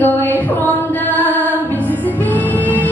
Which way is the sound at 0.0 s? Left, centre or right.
Left.